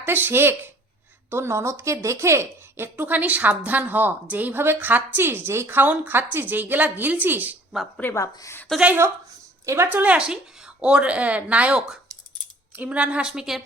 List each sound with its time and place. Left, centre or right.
0.0 s a woman's voice: right
2.9 s a woman's voice: right
8.1 s a woman's voice: left
9.6 s a woman's voice: right
9.9 s a woman's voice: right; by 13.6 s centre